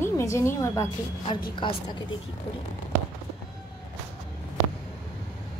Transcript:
মেজে নিই, আর বাকি আর কি কাজ থাকে দেখি করি।